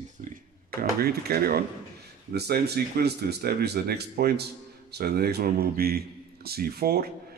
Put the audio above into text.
C3. Okay, I'm going to carry on in the same sequence to establish the next points. So the next one will be C4.